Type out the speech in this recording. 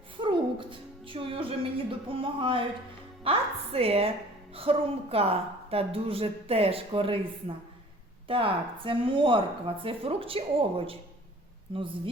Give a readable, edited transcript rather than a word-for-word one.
Фрукт, чую, вже мені допомагають. А це хрумка та дуже теж корисна. Так, це морква, це фрукт чи овоч? Ну, звісно.